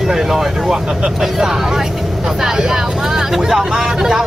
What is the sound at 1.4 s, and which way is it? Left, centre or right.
Speech, centre.